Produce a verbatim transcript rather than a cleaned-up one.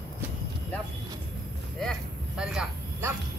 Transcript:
Left. Eh, Sariga. Left.